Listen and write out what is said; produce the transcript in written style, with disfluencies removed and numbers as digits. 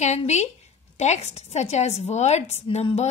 Can be text such as words, numbers.